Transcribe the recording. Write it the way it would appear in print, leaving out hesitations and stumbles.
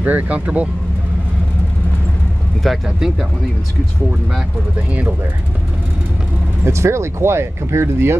Very comfortable. In fact, I think that one even scoots forward and backward with the handle there. It's fairly quiet compared to the